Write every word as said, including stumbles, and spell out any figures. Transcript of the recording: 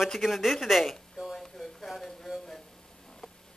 What you gonna do today? Go into a crowded room and.